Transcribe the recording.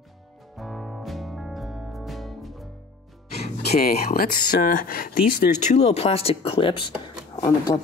Okay, let's, there's two little plastic clips on the